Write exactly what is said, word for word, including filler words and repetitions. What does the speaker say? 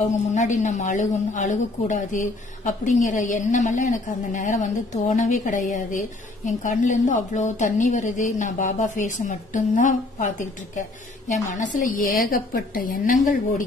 அவங்க முன்னாடி நம்ம அழுகணும், அழுகக்கூடாது அப்படிங்கிற எண்ணமெல்லாம் எனக்கு அந்த நேரம் வந்து தோணவே கிடையாது. என் கண்ணுல இருந்து அவ்வளோ தண்ணி வருது. நான் பாபா ஃபேஸை மட்டும்தான் பார்த்துக்கிட்டு இருக்கேன். என் மனசுல ஏகப்பட்ட எண்ணங்கள் ஓடி.